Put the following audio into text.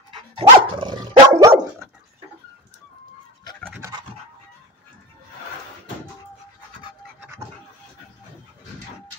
(no speech)